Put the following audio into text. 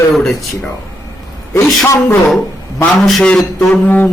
হয়ে উঠেছিল। এই সংঘ মানুষের তনু।